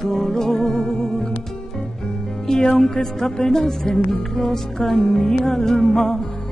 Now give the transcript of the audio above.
Dolor. Y aunque esta pena se enrosca en mi alma,